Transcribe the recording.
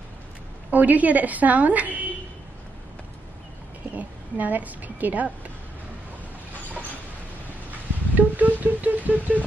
Oh, do you hear that sound? Okay, now let's pick it up.